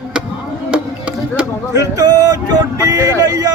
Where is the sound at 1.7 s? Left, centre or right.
Right.